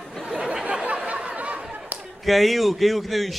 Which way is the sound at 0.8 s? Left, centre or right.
Right.